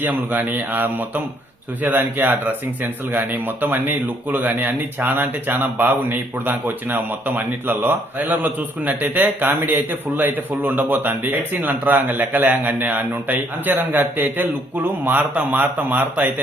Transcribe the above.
కానీ ఆ మొత్తం చూసేదానికి ఆ డ్రెస్సింగ్ సెన్స్లు గానీ మొత్తం అన్ని లుక్కులు గానీ అన్ని చాలా అంటే చాలా బాగున్నాయి. ఇప్పుడు దాకా వచ్చిన మొత్తం అన్నిట్లలో ట్రైలర్ లో చూసుకున్నట్టయితే కామెడీ అయితే ఫుల్ ఉండబోతుంది. ఫైట్ సీన్లు అంటారా ఇంకా లెక్కలే అన్ని ఉంటాయి. రామ్ చరణ్ గారి అయితే లుక్కులు మారుతా మారుతా మారుతా అయితే.